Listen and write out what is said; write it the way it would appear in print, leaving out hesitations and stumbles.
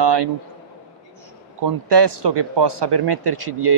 in un contesto che possa permetterci di